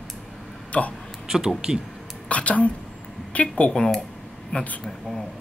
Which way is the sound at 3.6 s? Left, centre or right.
Left.